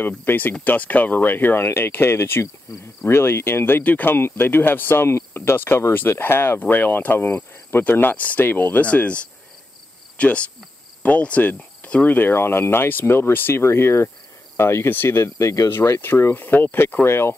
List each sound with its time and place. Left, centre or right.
0.0 s speech: left
1.7 s speech: left
3.8 s speech: left
4.1 s speech: left
5.9 s speech: left
6.6 s speech: left
7.8 s speech: left
8.8 s speech: left
10.1 s cricket: left
12.2 s speech: left
15.0 s speech: left
15.7 s speech: left
16.3 s speech: left
17.0 s speech: left